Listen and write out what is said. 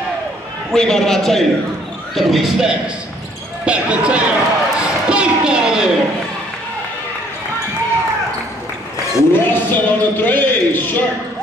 Rebound by Taylor. The P Stacks. Back to Taylor. Spiked out of there. Russell on the three. Short.